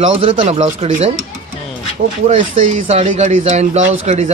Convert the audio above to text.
Blouse रहता ना, blouse का डिजाइन वो पूरा इससे ही साड़ी का डिजाइन, ब्लाउज का डिजाइन।